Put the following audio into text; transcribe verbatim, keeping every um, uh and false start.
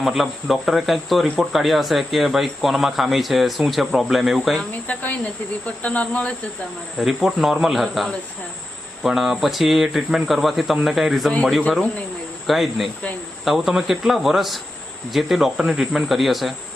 મતલબ ડોક્ટરે કંઈક તો રિપોર્ટ કાઢ્યા હશે કે ભાઈ કોનામાં ખામી છે, શું છે પ્રોબ્લેમ, એવું કંઈ? અમે તો કઈ નથી, રિપોર્ટ તો નોર્મલ જ હતા અમારા. રિપોર્ટ નોર્મલ હતા? નોર્મલ જ છે. પણ અ, પછી એ ટ્રીટમેન્ટ કરવાથી તમને કંઈ રિઝલ્ટ મળ્યું ખરું? નહીં મળ્યું. કંઈ જ નહીં? કઈ નહીં. તો આવું તમે કેટલા વર્ષ જે તે ડોક્ટરની ટ્રીટમેન્ટ કરી હશે?